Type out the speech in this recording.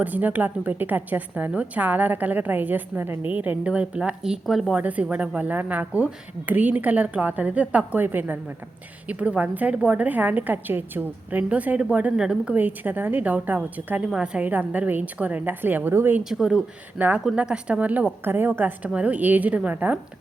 Original క్లాత్ని పెట్టి cut చేస్తున్నాను. చాలా రకాలుగా ట్రై చేస్తున్నానండి. రెండు వైపులా ఈక్వల్ బార్డర్స్ ఇవ్వడం వల్ల నాకు green colour cloth అనేది తక్కువ అయిపోయింది అనమాట. ఇప్పుడు one side border hand cut చేయొచ్చు, రెండో సైడ్ బార్డర్ నడుముకు వేయచ్చు కదా అని డౌట్ రావచ్చు. కానీ మా సైడ్ అందరు వేయించుకోరండి, అసలు ఎవరూ వేయించుకోరు. నాకున్న కస్టమర్లో ఒక్కరే ఒక కస్టమరు ఏజ్డ్ అనమాట.